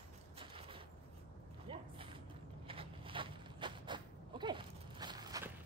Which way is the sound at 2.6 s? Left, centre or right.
Centre.